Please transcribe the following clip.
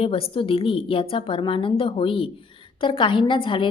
वस्तू दिली याचा परमानंद होई, तर काहींना झालेल्या.